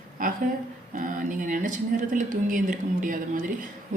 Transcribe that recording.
ஆக நீங்கள் நினச்ச நேரத்தில் தூங்கி எழுந்திருக்க முடியாத மாதிரி.